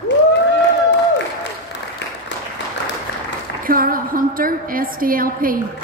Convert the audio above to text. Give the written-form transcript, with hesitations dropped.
Cara Hunter, SDLP.